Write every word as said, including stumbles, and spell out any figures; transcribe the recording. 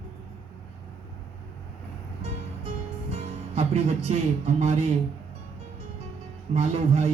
આપણી વચ્ચે અમારે માલવભાઈ.